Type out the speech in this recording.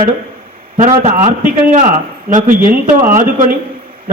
తర్వాత ఆర్థికంగా నాకు ఎంతో ఆదుకొని.